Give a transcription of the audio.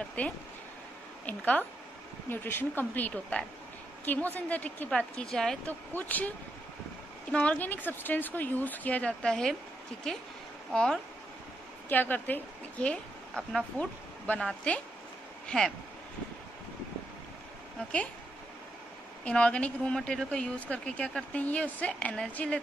करते हैं, इनका न्यूट्रिशन कंप्लीट होता है। कीमोसिंथेटिक की बात की जाए तो कुछ इनऑर्गेनिक सब्सटेंस को यूज़ किया जाता है, ठीक है, और क्या करते हैं, ये अपना फूड बनाते हैं। Okay, inorganic raw material को यूज़ करके क्या करते हैं, ये उससे एनर्जी लेते।